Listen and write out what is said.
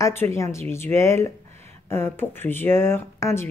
Atelier individuel, pour plusieurs, individuel.